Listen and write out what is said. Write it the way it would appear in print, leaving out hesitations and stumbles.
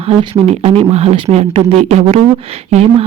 మహాలక్ష్మిని అని మహాలక్ష్మి అంటుంది. ఎవరు? ఏ?